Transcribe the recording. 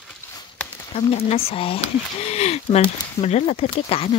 Công nhận nó xòe. Mình rất là thích cái cải này.